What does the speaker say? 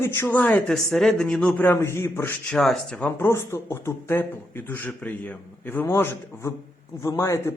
Відчуваєте всередині, ну прям гіперщастя. Вам просто отут тепло і дуже приємно. І ви маєте.